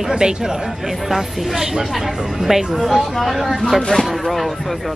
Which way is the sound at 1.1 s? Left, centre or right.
Centre.